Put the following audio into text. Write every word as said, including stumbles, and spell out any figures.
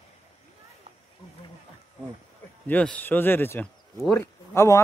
यो सोझै रहेछ। अब।